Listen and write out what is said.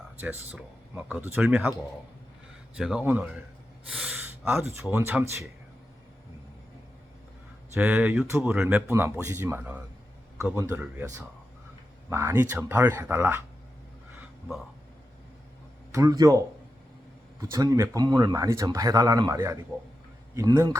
제 스스로 뭐 거두절미하고 제가 오늘 아주 좋은 참치, 제 유튜브를 몇 분 안 보시지만은 그분들을 위해서 많이 전파를 해달라. 뭐 불교 부처님의 법문을 많이 전파해달라는 말이 아니고 있는.